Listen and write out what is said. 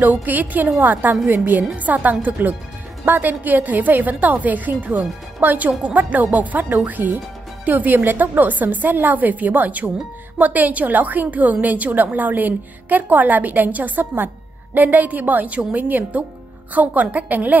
Đấu kỹ Thiên Hỏa Tam Huyền Biến, gia tăng thực lực. Ba tên kia thấy vậy vẫn tỏ vẻ khinh thường, bọn chúng cũng bắt đầu bộc phát đấu khí. Tiêu Viêm lấy tốc độ sấm sét lao về phía bọn chúng. Một tên trưởng lão khinh thường nên chủ động lao lên, kết quả là bị đánh cho sấp mặt. Đến đây thì bọn chúng mới nghiêm túc, không còn cách đánh lẻ.